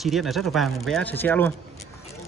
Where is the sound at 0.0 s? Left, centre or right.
Centre.